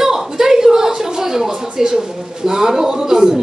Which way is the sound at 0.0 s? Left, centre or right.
Centre.